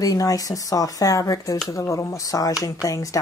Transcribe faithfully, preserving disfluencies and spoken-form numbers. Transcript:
Nice and soft fabric. Those are the little massaging things down.